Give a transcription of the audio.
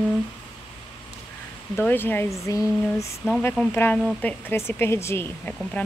R$ 2. Não vai comprar no Cresci Perdi, vai comprar.